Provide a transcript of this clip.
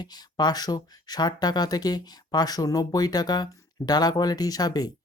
560 টাকা থেকে 590 টাকা ডালা কোয়ালিটি হিসাবে।